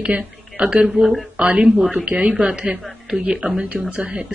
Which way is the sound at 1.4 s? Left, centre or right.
Right.